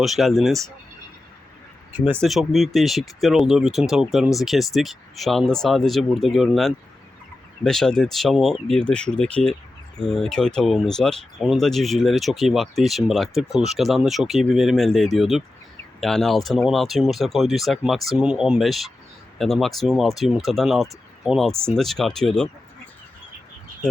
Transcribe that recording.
Hoş geldiniz. Kümeste çok büyük değişiklikler oldu. Bütün tavuklarımızı kestik. Şu anda sadece burada görünen 5 adet şamo, bir de şuradaki köy tavuğumuz var. Onun da civcivleri çok iyi baktığı için bıraktık. Kuluçkadan da çok iyi bir verim elde ediyorduk. Yani altına 16 yumurta koyduysak maksimum 15 ya da maksimum 6 yumurtadan 16'sını da çıkartıyordu.